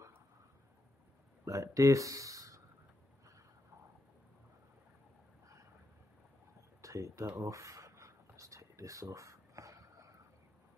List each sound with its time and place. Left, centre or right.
1.4 s speech: right
6.8 s speech: right
7.3 s a sound: right